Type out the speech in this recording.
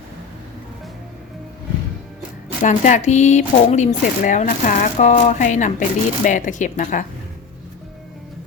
หลังจากที่โพ้งริมเสร็จแล้วนะคะ ก็ให้นำไปรีดแบตะเข็บนะคะ